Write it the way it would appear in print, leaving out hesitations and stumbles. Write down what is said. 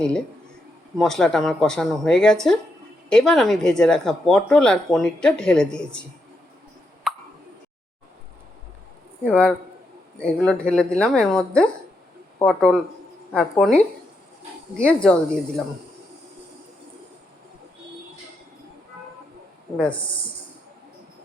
নিলে মশলাটা আমার কষানো হয়ে গেছে। এবার আমি ভেজে রাখা পটল আর পনিরটা ঢেলে দিয়েছি। এবার এগুলো ঢেলে দিলাম, এর মধ্যে পটল আর পনির দিয়ে জল দিয়ে দিলাম, ব্যাস।